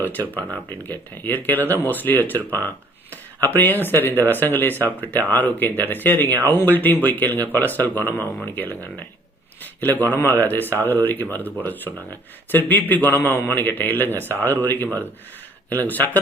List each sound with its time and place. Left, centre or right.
0.0 s speech: left